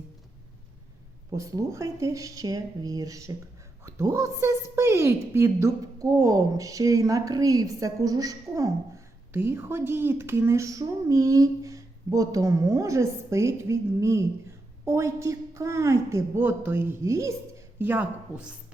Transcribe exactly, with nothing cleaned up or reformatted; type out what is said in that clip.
Послухайте ще віршик. Хто це спить під дубком, ще й накрився кожушком? Тихо, дітки, не шуміть, бо то, може, спить ведмідь. Ой, тікайте, бо той гість, як.